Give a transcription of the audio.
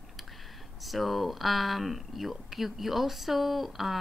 So you also